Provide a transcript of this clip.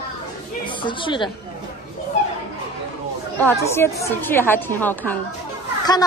瓷器的，哇，这些瓷器还挺好看的。看到。